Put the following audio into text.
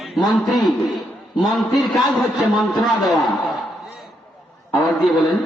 মন্ত্রী। মন্ত্রীর কাজ হচ্ছে মন্ত্রণা দেওয়া। আওয়াজ দিয়ে বলেন।